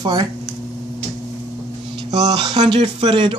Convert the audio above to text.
Far. 100-footed